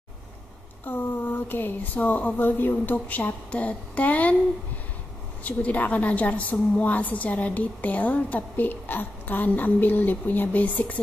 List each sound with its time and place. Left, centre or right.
0.8 s a woman's voice: left
5.4 s a woman's voice: left